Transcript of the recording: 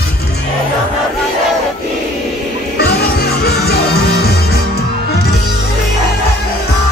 Que yo me olvide de ti.